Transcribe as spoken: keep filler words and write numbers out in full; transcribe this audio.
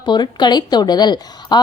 பொருட்களை தொடுதல்.